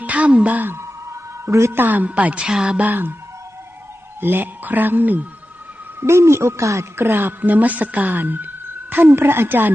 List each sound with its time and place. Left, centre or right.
0.0 s speech: right
0.7 s music: right
1.7 s music: right
2.9 s speech: right
4.2 s speech: right
6.0 s speech: right
7.0 s speech: right